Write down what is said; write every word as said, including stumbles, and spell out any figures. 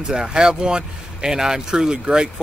I have one, and I'm truly grateful.